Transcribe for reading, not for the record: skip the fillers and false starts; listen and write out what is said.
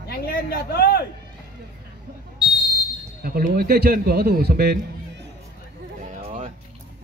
Nhanh lên Nhật ơi. Đã có lỗi kê chân của cầu thủ Xóm Bến. Trời ơi.